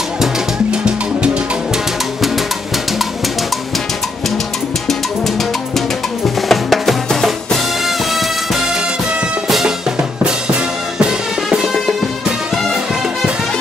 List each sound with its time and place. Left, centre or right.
0.7 s music: centre
6.2 s music: centre
11.0 s music: centre